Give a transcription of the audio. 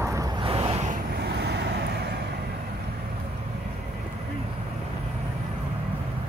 (no speech)